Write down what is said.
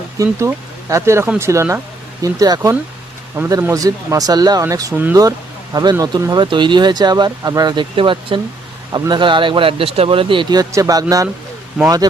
কিন্তু এত এরকম ছিল না। কিন্তু এখন আমাদের মসজিদ মাশাআল্লাহ অনেক সুন্দরভাবে নতুনভাবে তৈরি হয়েছে আবার, আপনারা দেখতে পাচ্ছেন। আপনাকে আর একবার অ্যাড্রেসটা বলে দিই, এটি হচ্ছে বাগনান মহাদেব।